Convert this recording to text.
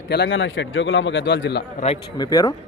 Telangana state, Jogulamba Gadwal జిల్లా. Right. మీ పేరు?